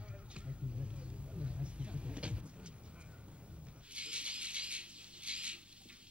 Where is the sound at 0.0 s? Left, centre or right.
Right.